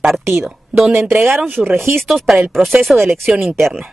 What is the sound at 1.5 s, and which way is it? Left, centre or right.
Speech, right.